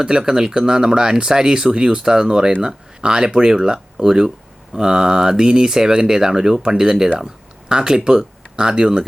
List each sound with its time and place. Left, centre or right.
0.0 s speech: centre